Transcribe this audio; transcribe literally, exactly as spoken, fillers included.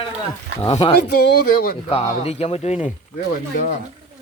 ആ. കാവലിരിക്കാൻ പറ്റുമോ ഇതിന്? ദേ വണ്ടാ.